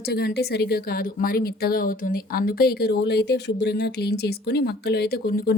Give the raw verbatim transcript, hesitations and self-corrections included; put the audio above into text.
అంటే సరిగ్గా కాదు, మరి మెత్తగా అవుతుంది. అందుకే ఇక రోలు అయితే శుభ్రంగా క్లీన్ చేసుకుని మక్కలు అయితే కొన్ని కొన్ని.